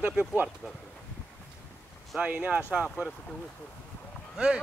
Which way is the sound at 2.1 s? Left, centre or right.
Right.